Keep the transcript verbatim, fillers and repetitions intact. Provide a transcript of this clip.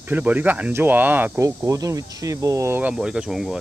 별로 머리가 안 좋아. 고, 골든 리트리버가 머리가 좋은 것 같아.